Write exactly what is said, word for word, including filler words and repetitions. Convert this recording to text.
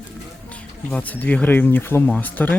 двадцять дві гривні фломастери.